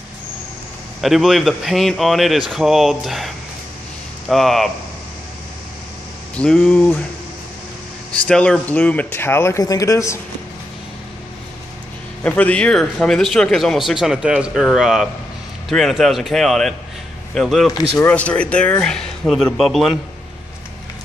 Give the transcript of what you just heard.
I do believe the paint on it is called Blue Stellar Blue Metallic, I think it is. And for the year, I mean, this truck has almost 600,000 or 300,000 K on it. Got a little piece of rust right there, a little bit of bubbling.